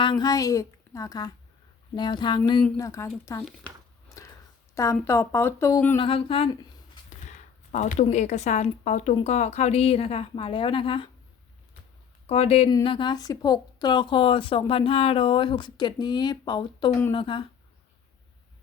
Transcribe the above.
างให้อีกนะคะ แนวทางหนึ่งนะคะทุกท่าน ตามต่อเป๋าตุงนะคะทุกท่าน เป๋าตุงเอกสารเป๋าตุงก็เข้าดีนะคะ มาแล้วนะคะ ก็เด่นนะคะ 16ตค2567 นี้เป๋าตุงนะคะ